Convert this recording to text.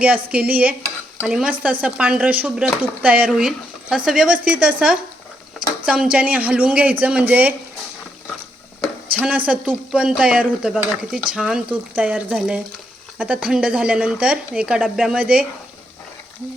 Gas केली आहे आणि मस्त असं पांढरं शुभ्र तूप तयार होईल. असं व्यवस्थित असं चमच्याने हलवून घ्यायचं, म्हणजे छान असं तूप पण तयार होतं. बघा किती छान तूप तयार झालं आहे. आता थंड झाल्यानंतर एका डब्यामध्ये.